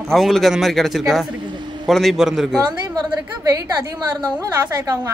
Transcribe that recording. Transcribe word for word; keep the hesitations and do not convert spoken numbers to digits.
அவங்களுக்கு அந்த மாதிரி கிடைச்சிருக்கா? கிடைச்சிருக்குது. குழந்தையும் பிறந்திருக்கு. குழந்தையும் பிறந்திருக்கு. வெயிட் அதிகமாக இருந்தவங்களும் லாஸ் ஆயிருக்காங்க.